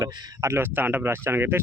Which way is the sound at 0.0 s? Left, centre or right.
Right.